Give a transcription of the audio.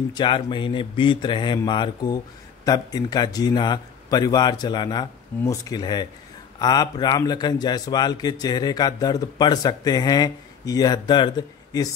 4 महीने बीत रहे हैं मार को, तब इनका जीना, परिवार चलाना मुश्किल है। आप रामलखन जायसवाल के चेहरे का दर्द पढ़ सकते हैं। यह दर्द इस।